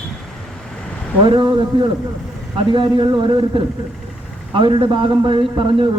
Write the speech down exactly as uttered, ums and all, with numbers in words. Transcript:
ഓരോ വ്യക്തികളും അധികാരികൾ ഓരോരുത്തരും അവരുടെ ഭാഗം വഴി പറഞ്ഞ്.